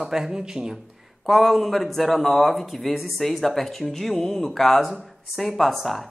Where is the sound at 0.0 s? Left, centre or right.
Centre.